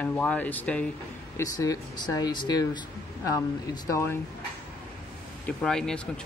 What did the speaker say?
And while it say it's still installing the brightness control.